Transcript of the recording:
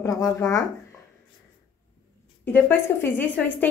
Pra lavar. E depois que eu fiz isso, eu